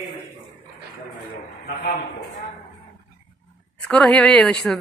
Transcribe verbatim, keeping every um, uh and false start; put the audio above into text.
На Хануку. Скоро евреи начнут.